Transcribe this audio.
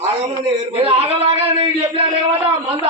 నేను ఆగలాగా నేను చెప్పినాను కదా మంద.